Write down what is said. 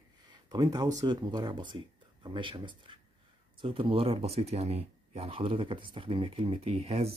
طب انت عاوز صيغة مضارع بسيط. طب ماشي يا مستر، صيغة المضارع البسيط يعني إيه؟ يعني حضرتك هتستخدم يا كلمة إيه؟ has.